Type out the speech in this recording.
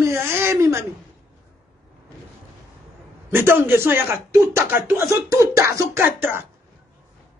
Mimami. Mais ntango Ngeso ayaka, tutaka tu, azotuta, azokata.